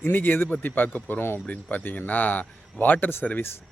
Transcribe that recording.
இன்றைக்கி எது பற்றி பார்க்க போகிறோம் அப்படின்னு பார்த்தீங்கன்னா, வாட்டர் சர்வீஸ்.